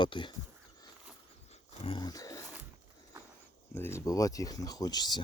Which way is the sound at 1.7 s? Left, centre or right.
Left.